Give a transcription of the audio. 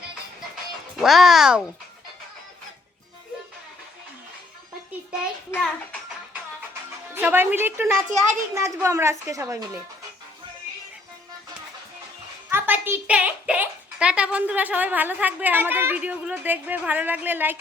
Wow, সবাই মিলে একটু নাচি। আর নাচবো আমরা আজকে সবাই মিলে। টাটা বন্ধুরা, সবাই ভালো থাকবে, আমাদের ভিডিওগুলো দেখবে, ভালো লাগলে লাইক।